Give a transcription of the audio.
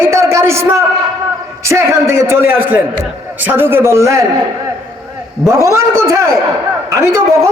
তার কারিশমা। সেখান থেকে চলে আসলেন। সাধুকে বললেন, ভগবান কোথায়? আমি তো ভগবান।